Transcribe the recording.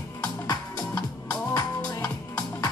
Always.